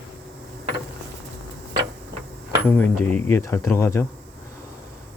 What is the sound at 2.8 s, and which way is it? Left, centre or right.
Speech, centre.